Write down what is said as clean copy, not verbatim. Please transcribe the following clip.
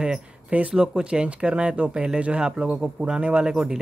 है face lock को change करना है तो पहले जो है आप लोगों को पुराने वाले को डिलीट।